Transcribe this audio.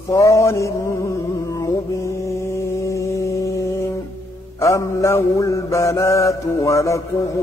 سُلْطَانٍ مُّبِينٍ. أَمْ لَهُ الْبَنَاتُ وَلَكُمُ.